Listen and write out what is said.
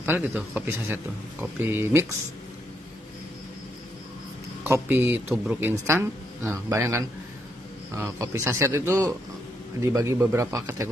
Apa lagi tuh kopi saset tuh, kopi mix, kopi tubruk instan. Nah, bayangkan kopi saset itu dibagi beberapa kategori.